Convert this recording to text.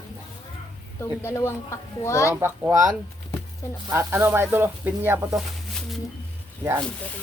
Itong dalawang pakwan. Dalawang pakwan. Sana ba? At ano mga idol, pinya po to. Yan.